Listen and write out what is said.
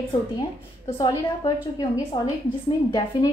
होती हैं। तो सॉलिड आप पढ़ चुके होंगे, सॉलिड जिसमें डेफिनेट।